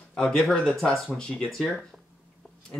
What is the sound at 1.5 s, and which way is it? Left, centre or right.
Speech, centre.